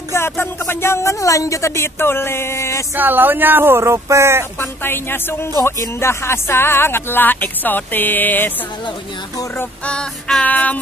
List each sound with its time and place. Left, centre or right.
0.1 s speech: left
3.0 s speech: right
4.6 s speech: left
9.8 s female singing: centre